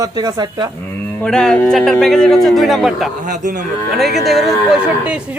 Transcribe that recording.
টাকা চারটা। ওটা চারটার প্যাকেজ, এটা হচ্ছে 2 নাম্বারটা। হ্যাঁ, 2 নম্বর। মানে কিন্তু এগুলো 65।